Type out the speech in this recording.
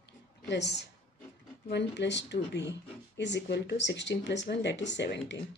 plus 1 plus 2b is equal to 16 plus 1, that is 17.